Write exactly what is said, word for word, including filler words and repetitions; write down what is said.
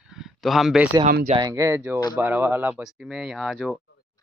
तो हम वैसे हम जाएंगे जो बारह वाला बस्ती में, यहाँ जो।